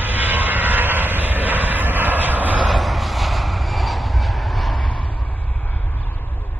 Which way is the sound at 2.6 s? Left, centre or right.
Centre.